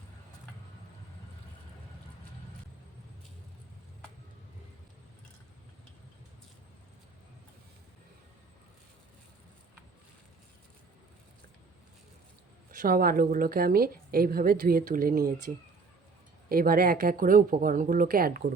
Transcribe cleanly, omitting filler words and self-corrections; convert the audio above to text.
সব আলুগুলোকে আমি এইভাবে ধুয়ে তুলে নিয়েছি। এবারে এক এক করে উপকরণগুলোকে অ্যাড করব।